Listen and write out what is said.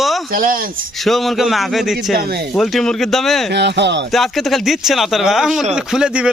Challenge. সুমনকে মাপে দিচ্ছে পোলট্রি মুরগির দামে। তো আজকে তো খালি দিচ্ছে না তোর ভাই, মুরগি খুলে দিবে।